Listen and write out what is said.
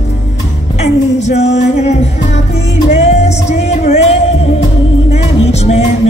And joy and happiness did reign, and each man.